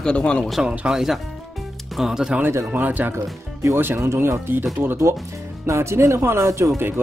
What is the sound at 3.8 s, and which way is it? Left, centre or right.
Speech, right.